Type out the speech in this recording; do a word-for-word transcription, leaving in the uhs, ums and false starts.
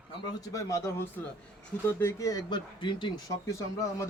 আমরা হচ্ছে ভাই মাদার হোলসেলার, সুতা থেকে একবার প্রিন্টিং সব কিছু আমরা আমাদের।